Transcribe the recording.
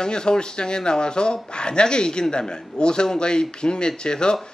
서울시장에 나와서 만약에 이긴다면 오세훈과의 빅매치에서